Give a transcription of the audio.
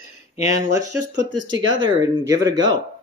And let's just put this together and give it a go.